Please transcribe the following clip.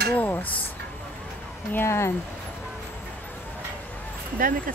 Boss. Ayan. Dami kasi.